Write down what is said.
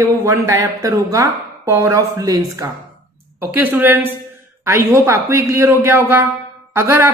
वो 1 डायप्टर होगा power of lens का। Okay students, I hope आपको ये क्लियर हो गया होगा। अगर आप